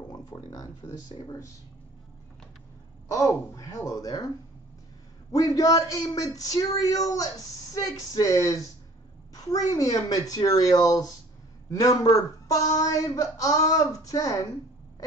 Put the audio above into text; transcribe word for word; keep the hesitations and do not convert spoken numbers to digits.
one forty-nine for the Sabres. Oh, hello there. We've got a Material Sixes Premium Materials, numbered five of ten.